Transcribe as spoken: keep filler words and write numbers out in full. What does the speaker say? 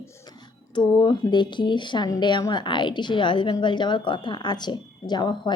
তো দেখি সানডে আমার আইটিসি রয়্যাল বেঙ্গল যাওয়ার কথা আছে, যাওয়া হয়।